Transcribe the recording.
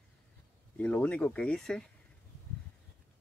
Y lo único que hice